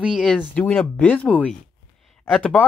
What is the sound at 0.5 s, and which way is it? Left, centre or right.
Speech, centre.